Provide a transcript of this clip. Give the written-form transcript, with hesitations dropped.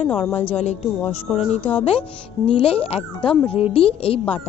Normal জলে একটু wash করে নিতে হবে, নিলেই একদম রেডি এই বাটার।